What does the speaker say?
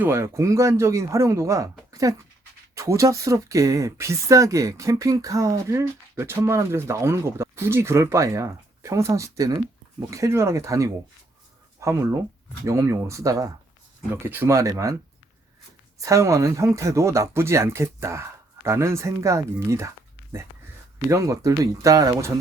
좋아요. 공간적인 활용도가 그냥 조잡스럽게 비싸게 캠핑카를 몇 천만 원 들여서 나오는 것보다 굳이 그럴 바에야 평상시 때는 뭐 캐주얼하게 다니고 화물로 영업용으로 쓰다가 이렇게 주말에만 사용하는 형태도 나쁘지 않겠다라는 생각입니다. 네, 이런 것들도 있다라고 전달.